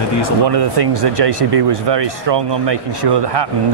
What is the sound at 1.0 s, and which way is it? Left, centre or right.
Speech, right.